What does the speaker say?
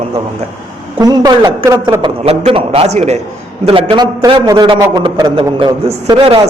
பிறந்தவங்க, கும்ப லக்கணத்துல பிறந்தவங்க, லக்னம் ராசி கிடையாது, இந்த லக்கணத்தை முதலிடமாக கொண்டு பிறந்தவங்க வந்து ஸ்திர ராசி.